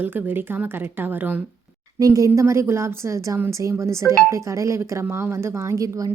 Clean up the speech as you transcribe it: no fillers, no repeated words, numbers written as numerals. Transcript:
உங்களுக்கு வெடிக்காமல் கரெக்டாக வரும். நீங்கள் இந்த மாதிரி குலாப் ஜாமுன் செய்யும்போது சரி, அப்படியே கடையில் விற்கிற மாவு வந்து வாங்கிட்டு.